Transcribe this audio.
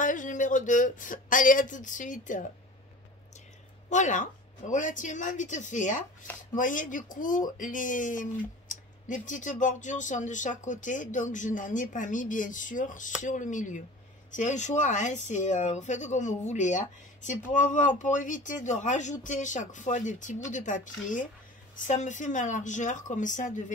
Numéro 2. Allez, à tout de suite. Voilà, relativement vite fait, hein. Vous voyez, du coup, les petites bordures sont de chaque côté, donc je n'en ai pas mis, bien sûr, sur le milieu. C'est un choix, hein, vous faites comme vous voulez, hein. C'est pour éviter de rajouter chaque fois des petits bouts de papier. Ça me fait ma largeur comme ça de